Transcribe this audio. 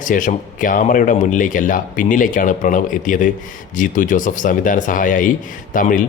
ശേഷം ക്യാമറയുടെ മുന്നിലേക്കല്ല, പിന്നിലേക്കാണ് പ്രണവ് എത്തിയത്. ജീത്തു ജോസഫ് സംവിധാന സഹായിയായി തമിഴിൽ.